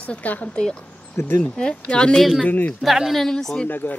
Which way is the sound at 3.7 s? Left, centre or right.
Left.